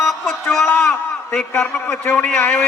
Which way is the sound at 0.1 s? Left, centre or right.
Centre.